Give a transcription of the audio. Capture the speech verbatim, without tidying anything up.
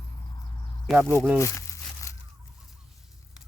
ครับลูกหนึ่ง